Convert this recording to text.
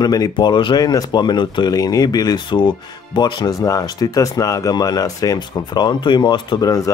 Odbrambeni položaji na spomenutoj liniji bili su bočna zaštita snagama na Sremskom frontu i mostobran za